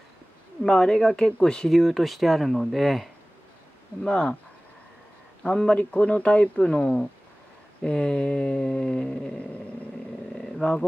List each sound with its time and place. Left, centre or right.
0.7 s speech: centre
1.7 s speech: centre
4.0 s speech: centre
5.4 s speech: centre
7.8 s a sound: centre
8.6 s speech: centre
10.3 s a sound: centre